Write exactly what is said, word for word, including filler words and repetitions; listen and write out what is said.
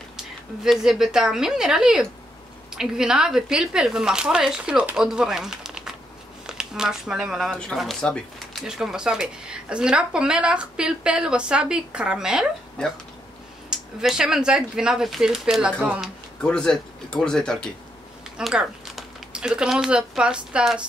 וזה בטעמים נראה לי גבינה ופלפל, ומאחורה יש כאילו עוד דברים. ממש מלא מלא מלא יש גם דברים. ווסאבי. יש גם ווסאבי. אז נראה פה מלח, פלפל, ווסאבי, קרמל. Yep. ושמן זית, גבינה ופלפל אדום. קראו לזה, קראו לזה איטלקי. אוקיי. וקראו לזה פסטה.